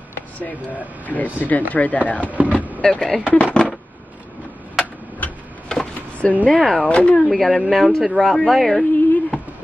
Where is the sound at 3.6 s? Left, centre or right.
Left.